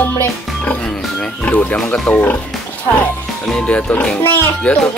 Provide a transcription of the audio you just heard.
มเลย เห็นไหมมันดูดเดี๋ยวมันก็โต ใช่ ตอนนี้เรือตัวเก่งเรือตัว